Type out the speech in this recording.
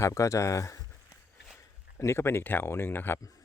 ครับก็จะ อันนี้ก็เป็นอีกแถวหนึ่งนะครับ